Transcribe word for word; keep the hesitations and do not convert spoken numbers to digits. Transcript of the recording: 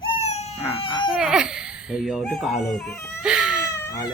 చెయ్యి ఒకటి, కాలు ఒకటి.